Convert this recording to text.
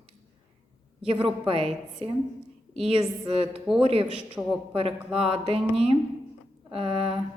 Європейці із творів, що перекладені.